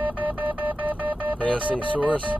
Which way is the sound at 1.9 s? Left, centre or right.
Right.